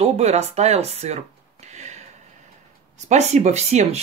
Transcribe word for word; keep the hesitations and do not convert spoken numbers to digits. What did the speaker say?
Чтобы растаял сыр. Спасибо всем,